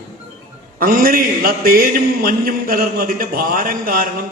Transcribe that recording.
അങ്ങനെയുള്ള തേനും മഞ്ഞും കലർന്ന് അതിന്റെ ഭാരം കാരണം.